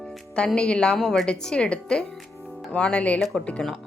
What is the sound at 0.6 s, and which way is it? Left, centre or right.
A woman's voice, centre.